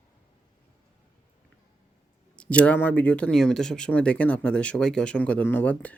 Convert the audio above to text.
যারা আমার ভিডিওটা নিয়মিত সবসময় দেখেন আপনাদের সবাইকে অসংখ্য ধন্যবাদ।